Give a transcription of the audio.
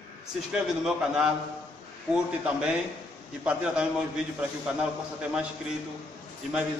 Se inscreve no meu canal, curte também e partilha também meus vídeos para que o canal possa ter mais inscritos e mais.